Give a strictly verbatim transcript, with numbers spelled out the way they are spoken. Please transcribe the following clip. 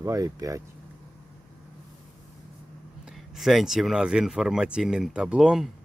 два і п'ять. Сенсі в нас з інформаційним таблом.